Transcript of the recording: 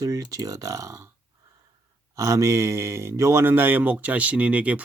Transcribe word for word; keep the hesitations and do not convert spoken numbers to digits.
있을지어다. 아멘. 여호와는 나의 목자시니 내게.